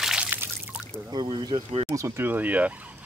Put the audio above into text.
We almost went through the